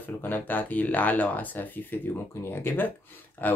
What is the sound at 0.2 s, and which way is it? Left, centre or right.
Speech, left.